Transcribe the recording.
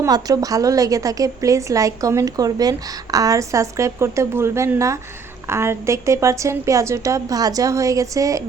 মাত্র ভালো লেগে থাকে please like comment করবেন আর সাবস্ক্রাইব করতে ভুলবেন না। আর দেখতেই পাচ্ছেন পেঁয়াজটা ভাজা হয়ে গেছে।